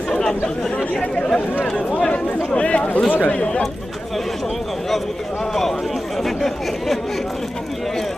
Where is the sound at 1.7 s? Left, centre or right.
Centre.